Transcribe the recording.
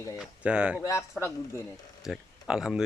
তাই। এক ছটা দুধ দেয়। যাক, আলহামদুলিল্লাহ।